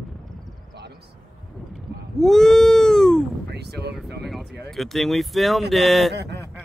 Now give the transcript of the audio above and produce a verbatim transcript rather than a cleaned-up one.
Bottoms. Wow. Woo! Are you still over filming altogether? Good thing we filmed it.